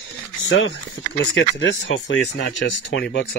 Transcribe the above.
So let's get to this. Hopefully it's not just 20 bucks.